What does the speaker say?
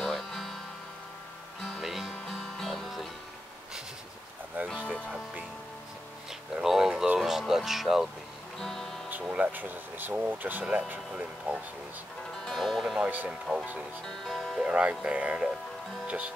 Right. Me and thee. And those that have been. And all those that shall be. It's all electricity. It's all just electrical impulses, and all the nice impulses that are out there that have just